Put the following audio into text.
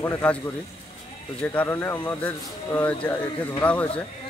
ওখানে কাজ করি, তো যে কারণে আমাদের একে ধরা হয়েছে।